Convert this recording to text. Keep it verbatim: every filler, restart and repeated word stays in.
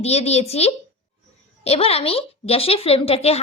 দিয়ে দিয়েছি। এবার আমি গ্যাসের ফ্লেমটাকে।